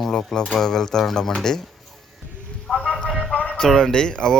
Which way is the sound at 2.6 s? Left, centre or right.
Left.